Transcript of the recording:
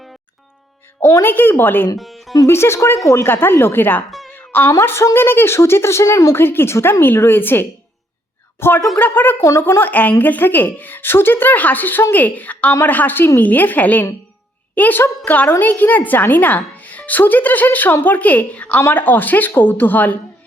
অনেকেই বলেন, বিশেষ করে কলকাতার লোকেরা, আমার সঙ্গে নাকি সুচিত্রা সেনের মুখের কিছুটা মিল রয়েছে। ফটোগ্রাফাররা কোনো কোনো অ্যাঙ্গেল থেকে সুচিত্রার হাসির সঙ্গে আমার হাসি মিলিয়ে ফেলেন। এসব কারণেই কিনা জানি না, সুচিত্রা সেন সম্পর্কে আমার অশেষ কৌতূহল।